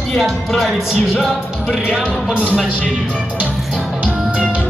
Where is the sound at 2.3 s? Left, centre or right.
Right.